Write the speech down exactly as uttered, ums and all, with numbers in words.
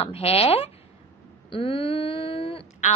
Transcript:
है।